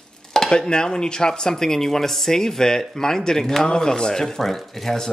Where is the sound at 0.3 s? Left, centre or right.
Left.